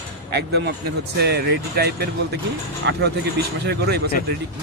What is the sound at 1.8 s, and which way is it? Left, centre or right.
Speech, right.